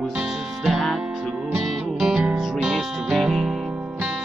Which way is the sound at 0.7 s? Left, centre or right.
Centre.